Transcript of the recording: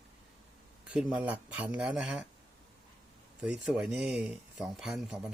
ขึ้นมาหลักพันแล้วนะฮะ สวยๆนี่ 2,000